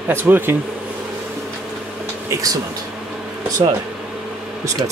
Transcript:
That's working. Excellent. So let's go.